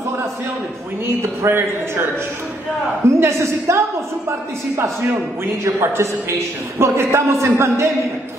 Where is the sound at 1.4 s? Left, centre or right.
Right.